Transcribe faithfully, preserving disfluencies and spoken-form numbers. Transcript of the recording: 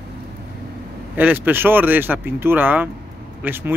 El espesor de esta pintura es muy